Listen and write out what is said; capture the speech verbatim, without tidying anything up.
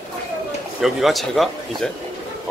여기가 제가 이제.